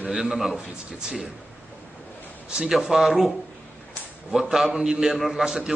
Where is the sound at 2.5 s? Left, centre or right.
Centre.